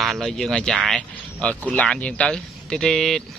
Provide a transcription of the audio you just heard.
ឥឡូវយើងអាយ៉ែគូឡានយើងទៅទៀត។